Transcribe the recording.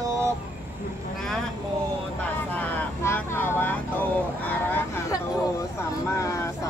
บ นะโมตัสสะภะคะวะโตอะระหะโตสัมมาสั